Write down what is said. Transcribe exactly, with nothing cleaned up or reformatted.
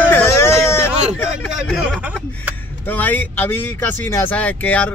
तो भाई अभी का सीन ऐसा है कि यार।